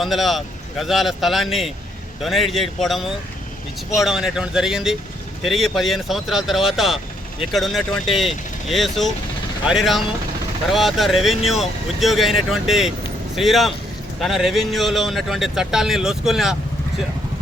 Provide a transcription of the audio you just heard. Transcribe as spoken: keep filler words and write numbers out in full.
వందల గజాల స్థలాన్ని డొనేట్ చేయకపోవడము, ఇచ్చిపోవడం అనేటువంటి జరిగింది. తిరిగి పదిహేను సంవత్సరాల తర్వాత ఇక్కడ ఉన్నటువంటి యేసు, హరిరాము, తర్వాత రెవెన్యూ ఉద్యోగి అయినటువంటి శ్రీరామ్ తన రెవెన్యూలో ఉన్నటువంటి చట్టాలని లొసుకున్న.